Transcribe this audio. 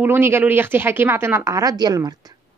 سولوني قالوا لي أختي حكيمة عطينا الاعراض ديال المرض.